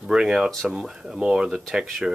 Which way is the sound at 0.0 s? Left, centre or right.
Centre.